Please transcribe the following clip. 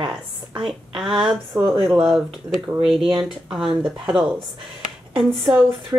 I absolutely loved the gradient on the petals. And so through